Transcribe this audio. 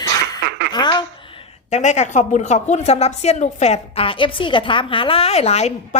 เอา จังได๋ก็ขอบบุญขอบคุณสำหรับเซียนลูกแฝด เอฟซีก็ถามหาหลายหลาย